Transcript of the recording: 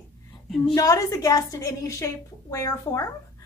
Not as a guest in any shape, way, or form.